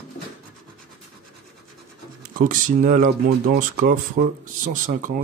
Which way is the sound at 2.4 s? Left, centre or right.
Right.